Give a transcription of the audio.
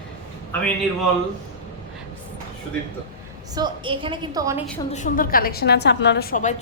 আমি নির্মল। সুদীপ্ত। সো এখানে কিন্তু অনেক সুন্দর সুন্দর কালেকশন আছে, আপনারা সবাই।